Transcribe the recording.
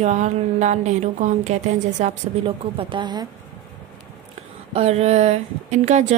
जवाहरलाल नेहरू को हम कहते हैं, जैसे आप सभी लोग को पता है। और इनका